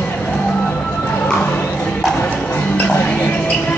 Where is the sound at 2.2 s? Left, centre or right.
Left.